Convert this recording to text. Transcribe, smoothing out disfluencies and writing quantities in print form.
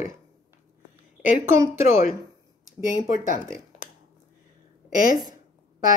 El control, bien importante, es para